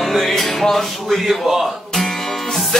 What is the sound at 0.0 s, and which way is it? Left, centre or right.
Music, centre.